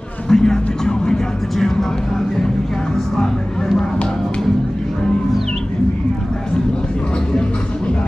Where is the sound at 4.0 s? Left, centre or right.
Left.